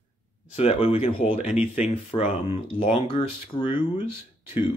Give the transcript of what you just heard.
So that way we can hold anything from longer screws to